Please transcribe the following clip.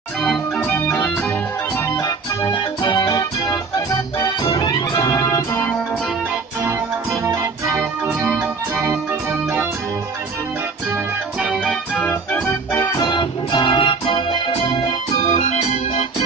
(no speech)